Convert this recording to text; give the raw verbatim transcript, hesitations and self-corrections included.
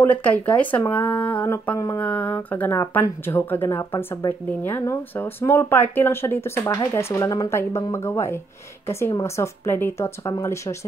Ulit kayo guys sa mga ano pang mga kaganapan, joke, kaganapan sa birthday niya, no? So, small party lang siya dito sa bahay, guys. Wala naman tayong ibang magawa eh. Kasi yung mga soft play dito at saka mga leisure.